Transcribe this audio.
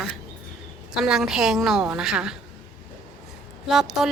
กำลังแทงหน่อนะคะ รอบต้น